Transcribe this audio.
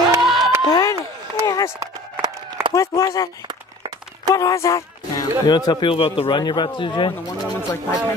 And yes. What was it? What was that? You want to tell people about the run you're about to do, Jay?